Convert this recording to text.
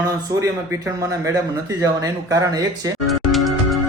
પણ સોરી, અમે પીઠણમાંના મેળામાં નથી જવાના. એનું કારણ એક છે.